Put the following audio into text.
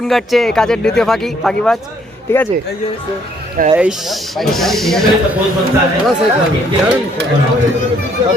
কাটছে কাজের দ্বিতীয় ফাঁকি, ফাঁকিবাজ, ঠিক আছে। এই।